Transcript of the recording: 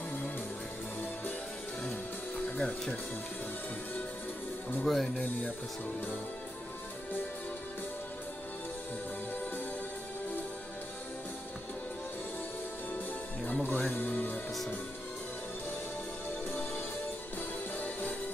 I don't know. Like, dang, I gotta check something real quick. I'm gonna go ahead and end the episode, y'all. Hold on. Yeah, I'm gonna go ahead and end the episode.